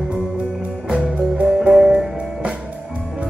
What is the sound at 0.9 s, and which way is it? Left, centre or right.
Music, right.